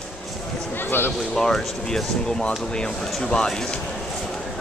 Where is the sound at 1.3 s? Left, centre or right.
Centre.